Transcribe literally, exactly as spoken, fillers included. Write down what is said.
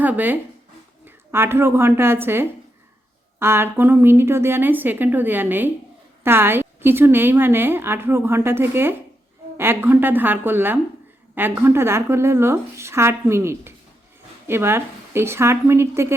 হবে আঠেরো ঘন্টা আছে, আর কোনো মিনিটও দেওয়া নেই, সেকেন্ডও দেওয়া নেই, তাই কিছু নেই মানে আঠেরো ঘন্টা থেকে এক ঘন্টা ধার করলাম। এক ঘন্টা ধার করলে হলো ষাট মিনিট। এবার এই ষাট মিনিট থেকে।